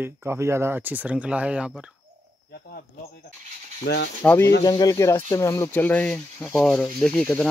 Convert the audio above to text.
काफ़ी ज़्यादा अच्छी श्रृंखला है यहाँ पर। अभी जंगल के रास्ते में हम लोग चल रहे हैं और देखिए कितना।